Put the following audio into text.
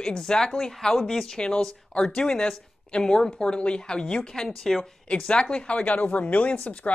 Exactly how these channels are doing this, and more importantly, how you can too, exactly how I got over 1 million subscribers.